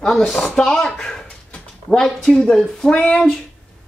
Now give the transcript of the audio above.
On the stock, right to the flange.